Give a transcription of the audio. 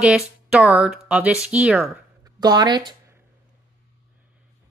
August 3rd of this year. Got it?